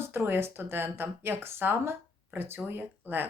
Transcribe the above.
Демонструє студентам, як саме працює Лего.